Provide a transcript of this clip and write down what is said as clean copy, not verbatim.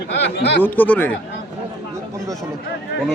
দুধ কত রে? 15-16।